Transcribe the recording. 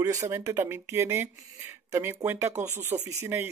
Curiosamente también cuenta con sus oficinas.